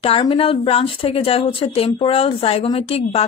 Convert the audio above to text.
terminal branch থেকে যায় হচ্ছে টেম্পোরাল, জাইগোমেটিক,